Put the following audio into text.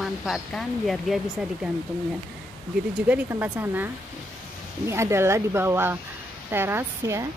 Manfaatkan biar dia bisa digantung ya. Begitu juga di tempat sana. Ini adalah di bawah teras ya.